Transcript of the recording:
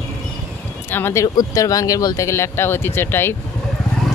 আমাদের উত্তরবঙ্গের বলতে গেলে একটা ঐতিহ্য টাইপ।